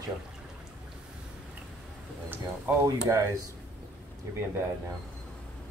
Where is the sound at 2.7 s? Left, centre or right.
Right.